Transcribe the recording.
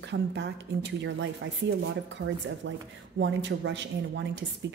Come back into your life. I see a lot of cards of like wanting to rush in, wanting to speak.